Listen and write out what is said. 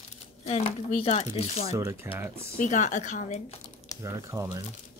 And we got this one. Soda Cats. We got a common. We got a common.